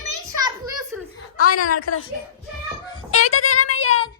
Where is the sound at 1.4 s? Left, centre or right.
Left.